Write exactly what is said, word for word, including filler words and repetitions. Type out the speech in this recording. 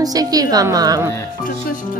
石窯。